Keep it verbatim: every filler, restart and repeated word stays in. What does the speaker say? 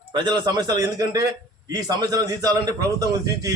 ప్రజల సమస్యలు, ఎందుకంటే ఈ సమస్యలను తీర్చాలంటే ప్రభుత్వం గురించి.